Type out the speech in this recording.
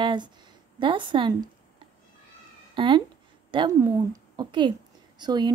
As the sun and the moon. Okay, so.